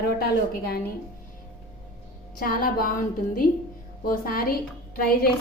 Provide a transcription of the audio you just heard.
పరోటాలోకి కానీ చాలా బాగుంటుంది. ఓసారి ట్రై చేసి.